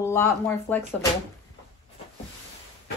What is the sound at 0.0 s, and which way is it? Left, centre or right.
Speech, centre.